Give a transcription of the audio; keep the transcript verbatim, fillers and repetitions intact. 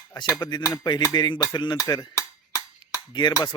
अशा पद्धतीनं पहिली बेरिंग बसवल्यानंतर गिअर बसवा.